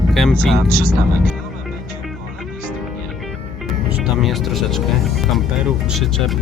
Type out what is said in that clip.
Kemping. Za 300 metrów będzie po lewej stronie. Już tam jest troszeczkę kamperów, przyczep.